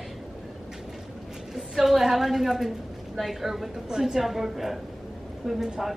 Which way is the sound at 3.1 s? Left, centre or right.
Centre.